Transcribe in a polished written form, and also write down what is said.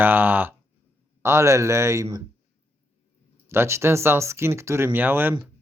Ja, ale lame. Dać ten sam skin, który miałem?